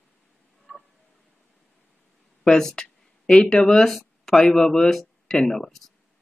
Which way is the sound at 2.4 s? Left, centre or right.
Centre.